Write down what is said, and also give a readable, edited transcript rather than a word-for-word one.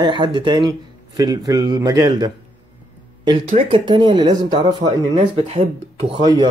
اي حد تاني في المجال ده. ال trick التانية اللي لازم تعرفها ان الناس بتحب تخير.